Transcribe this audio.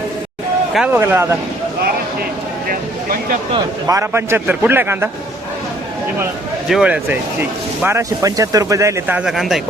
काय बघायला दादा? 1275. कुठला आहे कांदा? जिवळ्याचा आहे. ठीक. 1275 रुपये जायले. ताजा कांदा आहे.